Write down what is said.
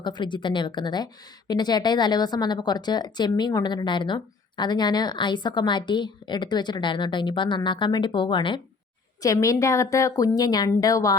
ഒക്കെ ഫ്രിഡ്ജിൽ തന്നെ വെക്കുന്നത്. പിന്നെ ചേട്ടായി തലേദിവസം വന്നപ്പോൾ കുറച്ച് ചെമ്മീൻ കൊണ്ടുവന്നിട്ടുണ്ടായിരുന്നു. അത് ഞാൻ ഐസൊക്കെ മാറ്റി എടുത്ത് വെച്ചിട്ടുണ്ടായിരുന്നു കേട്ടോ. ഇനിയിപ്പോൾ അത് നന്നാക്കാൻ വേണ്ടി പോവുകയാണേ. ചെമ്മീന്റെ അകത്ത് കുഞ്ഞ് ഞണ്ട്,